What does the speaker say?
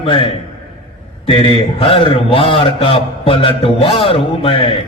मैं तेरे हर वार का पलटवार हूं मैं.